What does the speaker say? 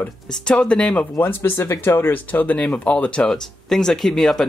Is Toad the name of one specific toad, or is Toad the name of all the toads? Things that keep me up at